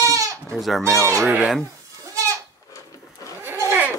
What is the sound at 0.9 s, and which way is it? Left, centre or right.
Speech, right.